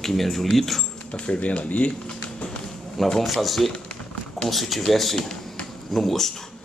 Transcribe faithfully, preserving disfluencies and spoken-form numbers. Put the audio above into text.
Aqui menos de um litro, tá fervendo ali. Nós vamos fazer como se tivesse no mosto.